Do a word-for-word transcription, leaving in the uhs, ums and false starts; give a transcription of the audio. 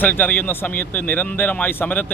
Result അറിയുന്ന സമയത്ത് നിരന്തരമായി സമരത്തിൽ.